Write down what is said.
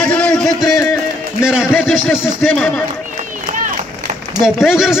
Отвътре неработеща система. Но българската